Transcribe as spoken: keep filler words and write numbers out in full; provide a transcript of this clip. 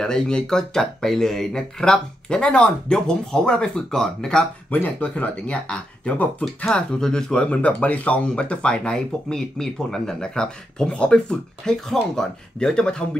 อะไรยังไงก็จัดไปเลยนะครับและแน่นอนเดี๋ยวผมขอเวลาไปฝึกก่อนนะครับเหมือนอย่างตัวแครอทอย่างเงี้ยอ่ะเดี๋ยวแบบฝึกท่าสวยๆเหมือนแบบบาริซอง butterfly knife พวกมีดมีดพวกนั้นน่ะนะครับผมขอไปฝึกให้คล่องก่อนเดี๋ยวจะมาทำ